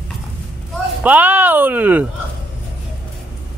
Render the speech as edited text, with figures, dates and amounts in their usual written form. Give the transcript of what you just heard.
Foul!